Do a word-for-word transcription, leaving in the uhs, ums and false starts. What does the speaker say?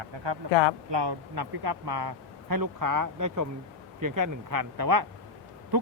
นะครับ ครับ เรานำปิกอัพมาให้ลูกค้าได้ชมเพียงแค่หนึ่งคัน แต่ว่า ทุก